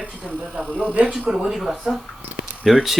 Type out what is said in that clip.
멸치 좀 넣으라고. 요 멸치그릇 어디로 갔어? 멸치.